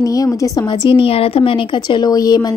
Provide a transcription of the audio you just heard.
नहीं है, मुझे समझ ही नहीं आ रहा था। मैंने कहा चलो ये।